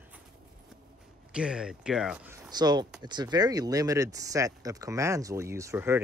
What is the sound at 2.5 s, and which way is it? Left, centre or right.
Speech, centre.